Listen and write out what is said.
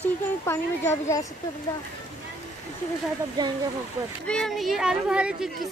ठीक है, पानी में जा भी जा सकते हैं बंदा। इसी के साथ अब जाएंगे हम ऊपर। अभी हमने ये आलू बुखारे की।